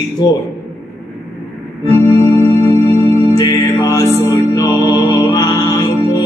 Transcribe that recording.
Chord. देवा सोडलो हांव.